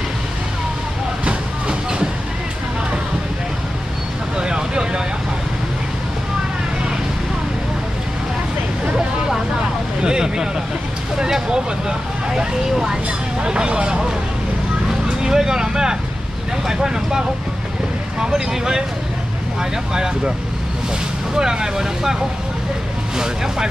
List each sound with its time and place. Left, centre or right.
1.2 s train: right
4.4 s a sound: right
10.0 s vehicle: centre
15.2 s vehicle: centre
18.2 s vehicle: centre
21.4 s vehicle: centre
23.1 s vehicle: centre